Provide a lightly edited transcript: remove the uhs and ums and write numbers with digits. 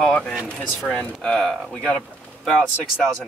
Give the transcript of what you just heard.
And his friend, we got about 6,000